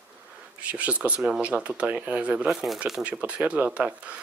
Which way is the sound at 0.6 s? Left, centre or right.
Centre.